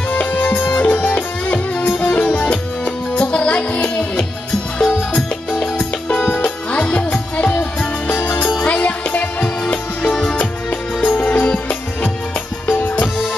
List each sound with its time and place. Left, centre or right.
0.1 s music: left
8.6 s music: left
11.1 s music: left